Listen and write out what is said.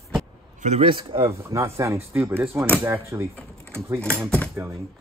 For the risk of not sounding stupid, this one is actually completely empty filling.